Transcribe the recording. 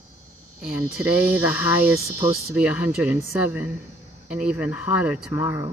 And today the high is supposed to be 107 and even hotter tomorrow.